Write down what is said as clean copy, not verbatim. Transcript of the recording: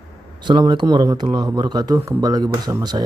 Assalamualaikum warahmatullahi wabarakatuh. Kembali lagi bersama saya.